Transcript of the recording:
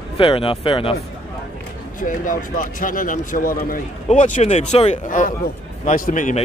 Fair enough, fair enough. Turned out about 10 of them to one of me. Well, what's your name? Sorry. Nice to meet you, mate.